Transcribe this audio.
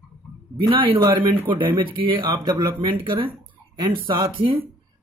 बिना इन्वायरमेंट को डैमेज किए आप डेवलपमेंट करें एंड साथ ही।